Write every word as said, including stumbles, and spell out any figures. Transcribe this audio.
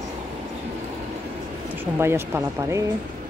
Estas son vallas para la pared.